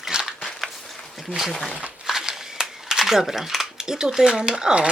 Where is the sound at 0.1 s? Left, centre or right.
Right.